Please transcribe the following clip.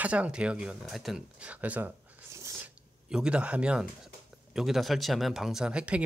파장 대역이거든요. 하여튼 그래서 여기다 하면, 여기다 설치하면 방사능 핵폐기.